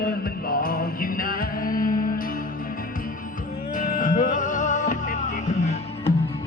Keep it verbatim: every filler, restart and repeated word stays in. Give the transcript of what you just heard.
มันบอกอย่างนั้น